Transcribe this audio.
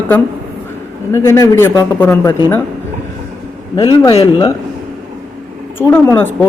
வணக்கம். இன்றைக்கி என்ன வீடியோ பார்க்க போகிறோன்னு பார்த்தீங்கன்னா, நெல் வயலில் சூடோமோனாஸ்.